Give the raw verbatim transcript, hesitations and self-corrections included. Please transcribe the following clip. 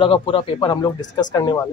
का पूरा पेपर हम लोग डिस्कस करने वाले हैं।